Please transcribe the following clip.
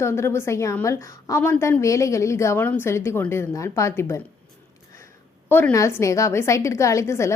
தொந்தரவு செய்யாமல் அவன் தன் வேலைகளில் கவனம் செலுத்தி கொண்டிருந்தான் பார்த்திபன். ஒரு நாள் ஸ்னேகாவை சைட்டிற்கு அழைத்து செல்ல